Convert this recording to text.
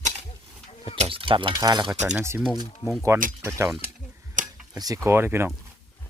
ເຂົາເຈົ້าຊິตัดหลังคาแล้วเขาเจ้ายังสิมุง มุงก่อน เขาเจ้าจั่งสิก่อเด้พี่น้อง